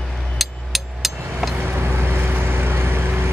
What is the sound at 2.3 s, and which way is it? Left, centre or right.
Vehicle, right.